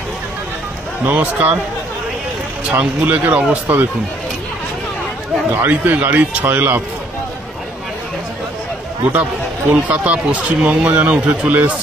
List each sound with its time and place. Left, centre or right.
1.0 s speech: right
2.7 s speech: right
5.5 s speech: right
9.7 s speech: right